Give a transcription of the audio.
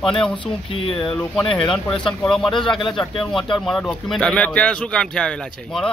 અને હું શું ફી લોકોને હેરાન પરેશાન કરવા માટે જ રાખેલા છે. અત્યારે હું મારા ડોક્યુમેન્ટ તમે અત્યારે શું કામથી આવેલા છે? મારા.